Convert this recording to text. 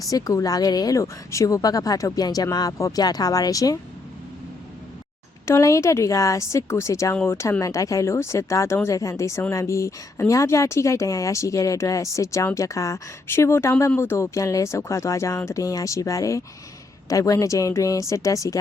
စစ်ကူလာခဲ့တယ်လို့ရွှေဘိုပကဖထုတ်ပြန်ချက်မှာဖော်ပြထားပါတယ်ရှင်။တော်လှန်ရေးတပ်တွေကစစ်ကူစစ်ကြောင်းကိုထပ်မံတိုက်ခိုက်လို့စစ်သား30ခန့်သေဆုံးနိုင်ပြီးအများအပြားထိခိုက်ဒဏ်ရာရရှိခဲ့တဲ့အတွက်စစ်ကြောင်းပျက်ကာရွှေဘိုတောင်ဘက်မုတ်သို့ပြန်လည်ဆုတ်ခွာသွားကြောင်းသတင်းရရှိပါတယ်။တိုက်ပွဲနှစ်ကြိမ်အတွင်းစစ်တပ်ဆီက